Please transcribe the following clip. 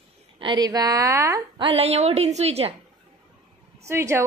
અરે વાહ, હાલ અહીંયા ઓઢીને સુઈ જા, સુઈ જા.